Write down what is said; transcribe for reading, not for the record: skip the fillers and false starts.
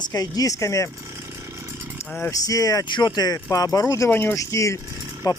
Дисками. Все отчеты по оборудованию «Штиль», по